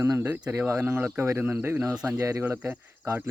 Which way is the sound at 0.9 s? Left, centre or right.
Right.